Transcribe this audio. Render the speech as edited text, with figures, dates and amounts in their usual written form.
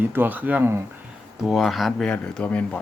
ตัวเครื่องตัวฮาร์ดแวร์หรือตัวเมนบอร์ด